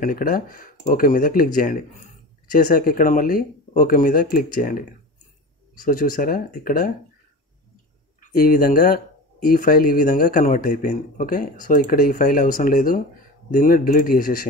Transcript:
ఇక్కడ ఓకే మీద క్లిక్ చేయండి. చేశాక ఇక్కడ మళ్ళీ ఓకే మీద క్లిక్ చేయండి. సో చూసారా, ఇక్కడ ఈ విధంగా ఈ ఫైల్ ఈ విధంగా కన్వర్ట్ అయిపోయింది. ఓకే, సో ఇక్కడ ఈ ఫైల్ అవసరం లేదు, దీన్ని డిలీట్ చేసేసేయండి.